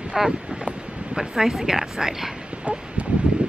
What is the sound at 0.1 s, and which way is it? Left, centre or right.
Speech, right.